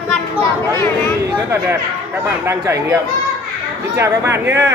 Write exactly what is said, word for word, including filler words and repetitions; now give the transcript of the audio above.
Đấy, rất là đẹp, các bạn đang trải nghiệm. Xin chào các bạn nhé.